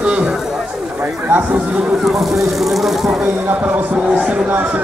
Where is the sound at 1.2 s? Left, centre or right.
Right.